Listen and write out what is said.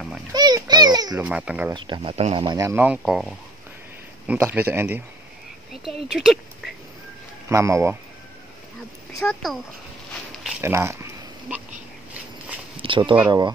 Namanya. Kalau belum matang, kalau sudah matang namanya nongko. Entas becek nanti. Becek judik. Mama wo. Soto. Enak. Soto ada wo?